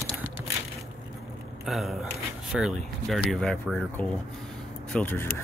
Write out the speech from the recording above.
Fairly dirty evaporator coil. Filters are